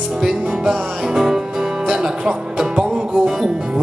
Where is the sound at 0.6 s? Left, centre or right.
Centre.